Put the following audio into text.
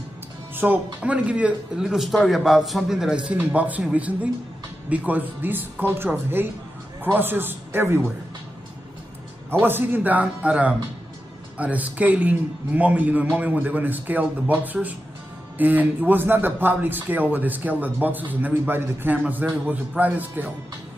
So I'm going to give you a little story about something that I've seen in boxing recently, because this culture of hate crosses everywhere. I was sitting down at a scaling moment, you know, a moment when they're going to scale the boxers. And it was not the public scale where they scaled the boxers and everybody, the cameras there. It was a private scale.